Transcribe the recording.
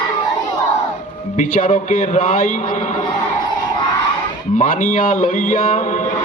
বিচারকের রায় মানিয়া লইয়া।